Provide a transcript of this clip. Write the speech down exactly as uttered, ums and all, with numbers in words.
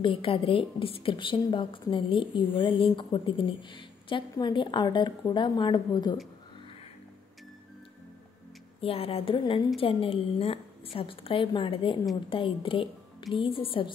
ಬೇಕಾದರೆ ಡಿಸ್ಕ್ರಿಪ್ಷನ್ ಬಾಕ್ಸ್ನಲ್ಲಿ ಇವುಗಳ ಲಿಂಕ್ ಕೊಟ್ಟಿದ್ದೀನಿ, ಚೆಕ್ ಮಾಡಿ ಆರ್ಡರ್ ಕೂಡ ಮಾಡ್ಬೋದು. ಯಾರಾದರೂ ನನ್ನ ಚಾನೆಲ್ನ ಸಬ್ಸ್ಕ್ರೈಬ್ ಮಾಡದೆ ನೋಡ್ತಾ ಇದ್ದರೆ ಪ್ಲೀಸ್ ಸಬ್ಸ್.